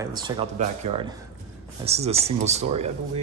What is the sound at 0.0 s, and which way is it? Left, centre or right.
Speech, centre.